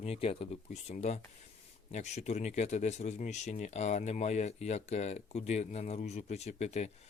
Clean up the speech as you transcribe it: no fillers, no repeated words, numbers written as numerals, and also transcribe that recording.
Турнікета, допустим, да? Якщо турнікети десь розміщені, а немає як куди на наружу причепити.